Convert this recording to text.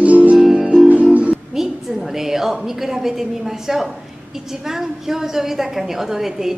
3つの例を見比べてみましょう。一番表情豊かに踊れてい